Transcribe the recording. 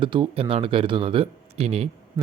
എന്നാണ് കരുതുന്നത്. ഇനി.